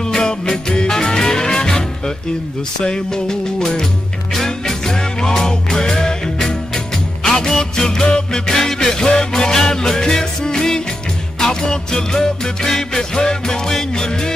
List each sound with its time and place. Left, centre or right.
0.0 s music: centre